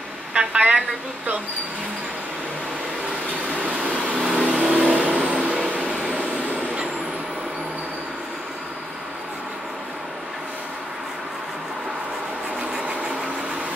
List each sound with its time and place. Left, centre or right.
0.3 s a woman's voice: right
3.5 s vehicle: right